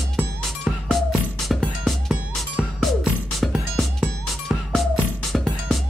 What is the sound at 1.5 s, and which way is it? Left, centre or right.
Music, centre.